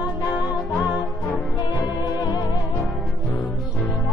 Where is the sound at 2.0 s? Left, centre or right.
Left.